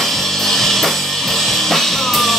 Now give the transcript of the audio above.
(no speech)